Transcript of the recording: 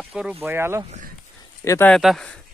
रूप भइहाल्यो। यता यता।